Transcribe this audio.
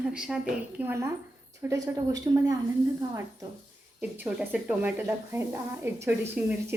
लक्षात येईल की मला छोट्या छोट्या गोष्टीमध्ये आनंद का वाटतो. एक छोटासा टोमॅटो दाखवायला, एक छोटीशी मिरची.